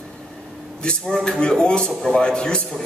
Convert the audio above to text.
This work will also provide useful